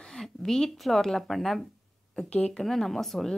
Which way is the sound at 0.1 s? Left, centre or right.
Centre.